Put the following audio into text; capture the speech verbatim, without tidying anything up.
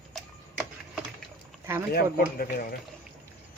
ถามมัน พยายามคนเด้อพี่น้องเด้อ